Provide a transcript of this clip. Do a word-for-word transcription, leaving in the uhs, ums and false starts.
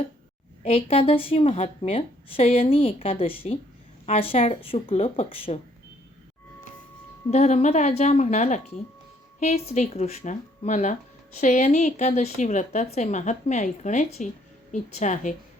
एकादशी महात्म्य, शयनी एकादशी, आषाढ शुक्ल पक्ष. धर्मराजा म्हणाला की, हे श्रीकृष्णा, मला शयनी एकादशी व्रताचे महात्म्य ऐकण्याची इच्छा आहे.